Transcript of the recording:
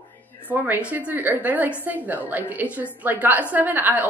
Formations are they're like sick though. Like it's just like GOT7, I